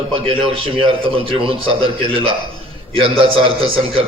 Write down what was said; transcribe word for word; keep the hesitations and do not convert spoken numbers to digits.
गेल्या वर्षी मी अर्थमंत्री म्हणून सादर केलेला, यंदाचा अर्थसंकल्प.